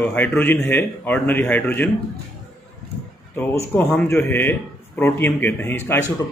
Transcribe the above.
Hydrogen है, ordinary hydrogen, तो उसको हम जो है प्रोटियम कहते हैं। इसका आइसोटोप